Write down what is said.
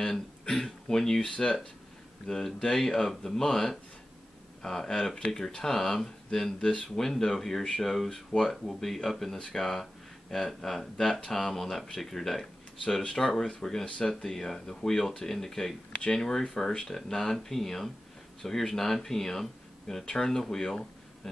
And when you set the day of the month at a particular time, then this window here shows what will be up in the sky at that time on that particular day. So to start with, we're going to set the wheel to indicate January 1st at 9 p.m. So here's 9 p.m. I'm going to turn the wheel.